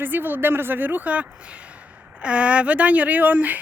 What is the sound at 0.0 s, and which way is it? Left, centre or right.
Speech, right.